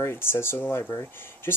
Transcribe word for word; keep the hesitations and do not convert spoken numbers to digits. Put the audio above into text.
It says so in the library. Just